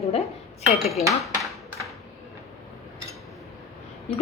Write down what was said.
கூட சேர்த்துக்கலாம். இது.